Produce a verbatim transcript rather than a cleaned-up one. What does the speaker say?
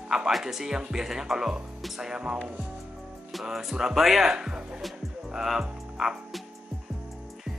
Apa aja sih yang biasanya kalau saya mau ke Surabaya, uh, up,